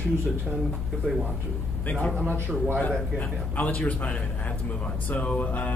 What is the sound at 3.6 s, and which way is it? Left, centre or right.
A man's voice, left.